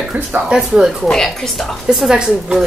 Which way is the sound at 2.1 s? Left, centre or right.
Centre.